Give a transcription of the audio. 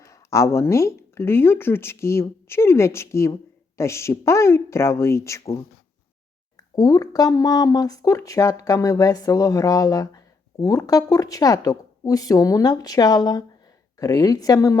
А вони клюють жучків, черв'ячків та щипають травичку. Курка мама з курчатками весело грала, курка курчаток усьому навчала, крильцями.